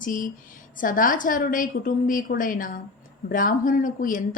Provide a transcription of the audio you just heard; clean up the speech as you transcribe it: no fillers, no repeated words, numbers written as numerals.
సదాచారుడై కుటుంబీకుడైన బ్రాహ్మణునకు ఎంత